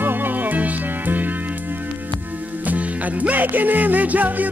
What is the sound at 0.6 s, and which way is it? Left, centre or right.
Music, right.